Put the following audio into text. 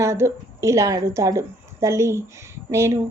ఇలా అడుగుతాడు, తల్లి, నేను.